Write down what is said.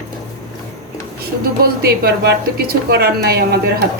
শুধু বলতেই পারবো, আর তো কিছু করার নাই আমাদের হাতে।